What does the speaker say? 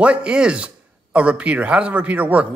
What is a repeater? How does a repeater work?